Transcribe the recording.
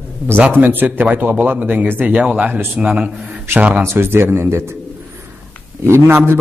Затымен түседі деп айтуға болады ма деген кезде, иә, ол әхлі сүннаның шығарған сөздерінен деді. Ибн Абдул.